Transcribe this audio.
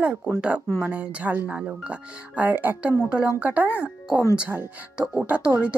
আর কোনটা মানে ঝাল না লঙ্কা। আর একটা মোটা লঙ্কাটা না কম ঝাল, তো ওটা তরি।